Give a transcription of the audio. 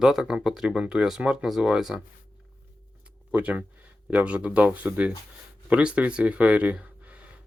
Додаток нам потрібен, Tuya Smart називається. Потім я вже додав сюди пристрій цей Fairy.